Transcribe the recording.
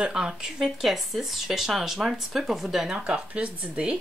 En cuvée de cassis, je fais changement un petit peu pour vous donner encore plus d'idées.